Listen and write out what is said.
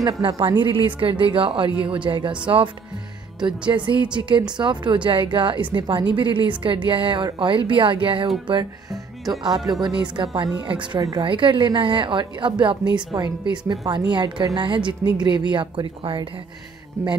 अपना पानी रिलीज़ कर देगा और ये हो जाएगा सॉफ्ट। तो जैसे ही चिकन सॉफ्ट हो जाएगा, इसने पानी भी रिलीज़ कर दिया है और ऑयल भी आ गया है ऊपर, तो आप लोगों ने इसका पानी एक्स्ट्रा ड्राई कर लेना है। और अब आपने इस पॉइंट पे इसमें पानी ऐड करना है जितनी ग्रेवी आपको रिक्वायर्ड है।